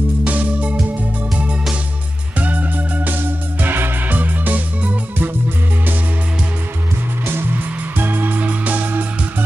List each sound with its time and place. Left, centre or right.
0.2 s music: right
2.3 s music: right
7.2 s music: right